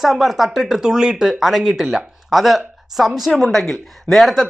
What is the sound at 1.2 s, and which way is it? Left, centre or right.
Speech, centre.